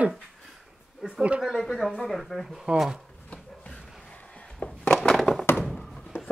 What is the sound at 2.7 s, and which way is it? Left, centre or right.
Speech, centre.